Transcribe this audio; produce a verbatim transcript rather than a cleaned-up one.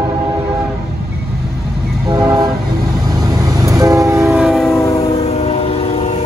(no speech)